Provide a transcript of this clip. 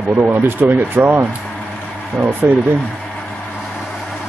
At all. I'm just doing it dry. So I'll feed it in.